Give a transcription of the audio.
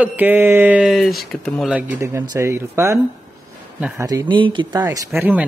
Oke, ketemu lagi dengan saya Irfan. Nah, hari ini kita eksperimen.